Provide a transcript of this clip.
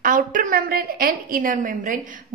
Outer membrane and inner membrane.